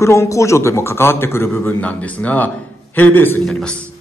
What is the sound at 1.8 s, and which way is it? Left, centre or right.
Speech, left.